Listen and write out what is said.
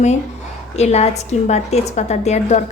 এলাচ কিংবা তেজপাতা দেওয়ার দরকার।